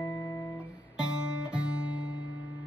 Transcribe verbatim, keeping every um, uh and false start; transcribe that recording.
(no speech)